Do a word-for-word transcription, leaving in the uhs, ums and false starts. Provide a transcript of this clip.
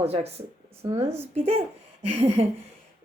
Alacaksınız. Bir de.